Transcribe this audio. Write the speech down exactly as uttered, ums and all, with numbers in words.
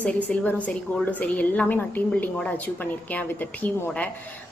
சரி, சில்வரும் சரி, கோல்டும் சரி, எல்லாமே நான் டீம் பில்டிங்கோட அச்சீவ் பண்ணியிருக்கேன் வித் டீமோட.